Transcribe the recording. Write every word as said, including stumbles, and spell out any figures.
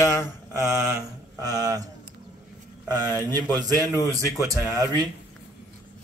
Uh, uh, uh, nyimbo zenu ziko tayari.